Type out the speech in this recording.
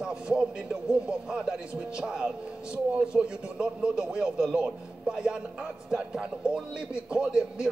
Are formed in the womb of her that is with child, so also you do not know the way of the Lord. By an act that can only be called a miracle.